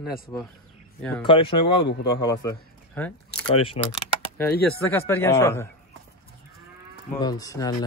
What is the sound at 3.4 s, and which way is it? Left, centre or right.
Speech, centre.